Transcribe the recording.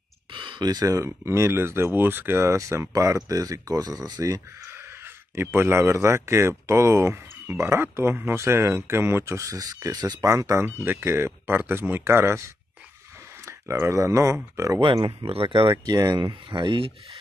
Hice miles de búsquedas en partes y cosas así. Y pues la verdad que todo barato, no sé en qué muchos es que se espantan de que partes muy caras. La verdad no, pero bueno, ¿verdad? Cada quien ahí.